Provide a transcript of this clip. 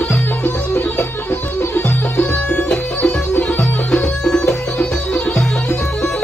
(no speech)